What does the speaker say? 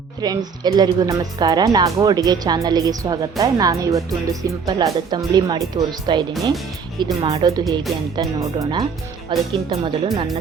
Friends, ಎಲ್ಲರಿಗೂ ನಮಸ್ಕಾರ. ನಾಗೋ ಅಡುಗೆ ಚಾನಲ್ಗೆ ಸ್ವಾಗತ. ನಾನು ಇವತ್ತು ಒಂದು ಸಿಂಪಲ್ ಆದ ತಂಬಳಿ ಮಾಡಿ ತೋರಿಸ್ತಾ ಇದ್ದೀನಿ. ಇದು ಮಾಡೋದು ಹೇಗೆ ಅಂತ ನೋಡೋಣ. ಅದಕ್ಕಿಂತ ಮೊದಲು ನನ್ನ